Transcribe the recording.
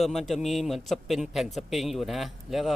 มันจะมีเหมือนจะเป็นแผ่นสปริงอยู่นะ แล้วก็